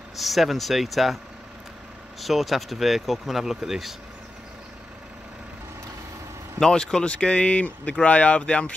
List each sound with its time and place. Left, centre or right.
0.2 s speech: centre
6.6 s speech: centre